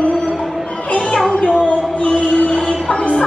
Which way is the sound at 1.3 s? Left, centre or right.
Left.